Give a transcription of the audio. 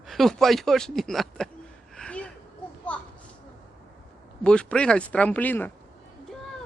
Упадешь, не надо. И купаться. Будешь прыгать с трамплина? Да.